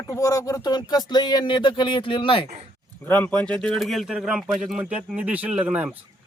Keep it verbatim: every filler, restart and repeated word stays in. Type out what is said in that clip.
पाठपुरावा करतो पण कसलंही यांनी दखल घेतलेली नाही. ग्रामपंचायतीकडे गेलं तर ग्रामपंचायत म्हणतात निधी शिल्लक नाही आमचं.